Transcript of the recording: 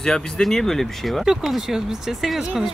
Ya bizde niye böyle bir şey var? Çok konuşuyoruz biz. Seviyoruz konuşmayı.